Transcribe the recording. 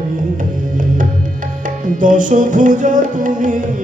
দশভুজা তুমি।